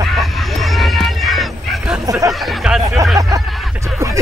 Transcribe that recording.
가슴을.